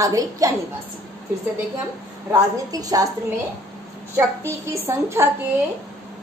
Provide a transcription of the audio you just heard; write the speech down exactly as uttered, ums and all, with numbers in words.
नागरिक या निवासी। फिर से देखें हम, राजनीतिक शास्त्र में शक्ति की संख्या के।